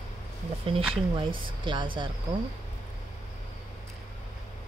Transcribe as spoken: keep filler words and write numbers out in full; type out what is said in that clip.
இந்த finishing wise கிளாஸாக இருக்கும்.